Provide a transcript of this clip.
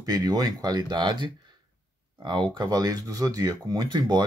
Superior em qualidade ao Cavaleiros do Zodíaco, muito embora.